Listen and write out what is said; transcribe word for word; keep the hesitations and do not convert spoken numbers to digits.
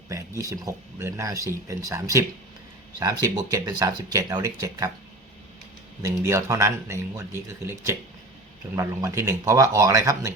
แปด ยี่สิบหก เดือนหน้า สี่ เป็น สามสิบ สามสิบ บวก เจ็ด เป็น สามสิบเจ็ด เอาเลข เจ็ด ครับ หนึ่งเดียวเท่านั้นในงวดนี้ก็คือเลข เจ็ด สำหรับรางวัลที่ หนึ่ง เพราะว่าออกอะไรครับ